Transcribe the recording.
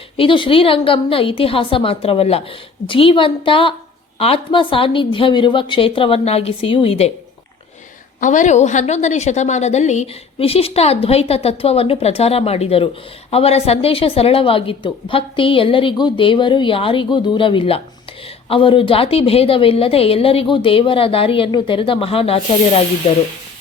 ಇದು ಶ್ರೀರಂಗಂನ ಇತಿಹಾಸ ಮಾತ್ರವಲ್ಲ, ಜೀವಂತ ಆತ್ಮ ಸಾನ್ನಿಧ್ಯವಿರುವ ಕ್ಷೇತ್ರವನ್ನಾಗಿಸಿಯೂ ಇದೆ. ಅವರು 11ನೇ ಶತಮಾನದಲ್ಲಿ ವಿಶಿಷ್ಟ ಅದ್ವೈತ ತತ್ವವನ್ನು ಪ್ರಚಾರ ಮಾಡಿದರು. ಅವರ ಸಂದೇಶ ಸರಳವಾಗಿತ್ತು: ಭಕ್ತಿ ಎಲ್ಲರಿಗೂ, ದೇವರು ಯಾರಿಗೂ ದೂರವಿಲ್ಲ. ಅವರು ಜಾತಿ ಭೇದವಿಲ್ಲದೆ ಎಲ್ಲರಿಗೂ ದೇವರ ದಾರಿಯನ್ನು ತೆರೆದ ಮಹಾನ್ ಆಚಾರ್ಯರಾಗಿದ್ದರು.